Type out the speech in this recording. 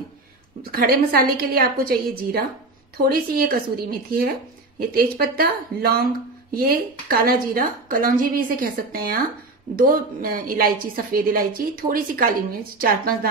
खड़े मसाले के लिए आपको चाहिए जीरा, थोड़ी सी ये कसूरी मेथी है, ये तेजपत्ता, लौंग, ये काला जीरा, कलौंजी भी इसे कह सकते हैं आप, 2 इलायची, सफेद इलायची, थोड़ी सी काली मिर्च, 4-5।